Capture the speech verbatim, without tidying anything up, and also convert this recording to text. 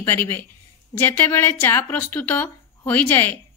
ପାରିବେ। ଯେତେବେଳେ ଚା ପ୍ରସ୍ତୁତ ହୋଇଯାଏ।